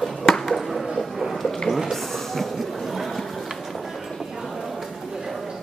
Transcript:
Whoops.